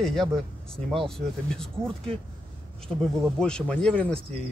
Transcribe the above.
Я бы снимал все это без куртки, чтобы было больше маневренности.